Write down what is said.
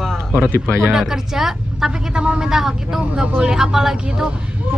Ora dibayar. Udah kerja, tapi kita mau minta hak itu nggak boleh, apalagi itu.